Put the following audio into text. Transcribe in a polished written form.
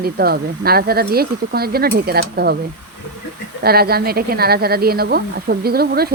দিতে হবে। নাড়াচাড়া দিয়ে কিছুক্ষণের জন্য ঢেকে রাখতে হবে। তার আগে আমি এটাকে নাড়াচাড়া দিয়ে নেবো। আর সবজিগুলো পুরো।